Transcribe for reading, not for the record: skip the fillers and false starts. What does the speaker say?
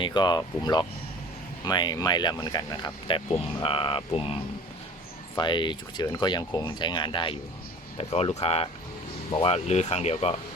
นี่ก็ปุ่มล็อก ไม่แล้วเหมือนกันนะครับ แต่ปุ่มไฟฉุกเฉินก็ยังคงใช้งานได้อยู่ แต่ก็ลูกค้า บอกว่ารื้อครั้งเดียวก็